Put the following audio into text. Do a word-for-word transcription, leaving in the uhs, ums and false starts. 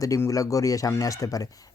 ডিমগুলো গড়িয়ে সামনে আসতে পারে।